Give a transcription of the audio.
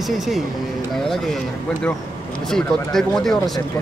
Sí, la verdad que encuentro. Sí, como te digo recién,